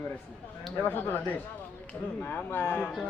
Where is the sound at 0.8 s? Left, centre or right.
Left.